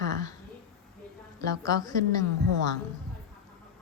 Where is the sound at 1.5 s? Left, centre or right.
Centre.